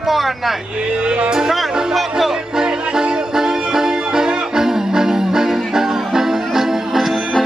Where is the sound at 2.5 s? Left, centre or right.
Centre.